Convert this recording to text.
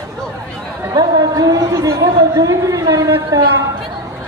午後11時、午後11時になりました。